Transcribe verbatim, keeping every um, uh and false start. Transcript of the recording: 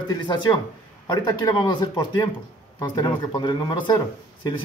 Fertilización. Ahorita aquí lo vamos a hacer por tiempo. Entonces tenemos que poner el número cero. Si